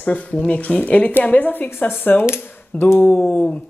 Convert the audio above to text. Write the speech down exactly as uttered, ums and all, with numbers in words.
Perfume aqui. Ele tem a mesma fixação do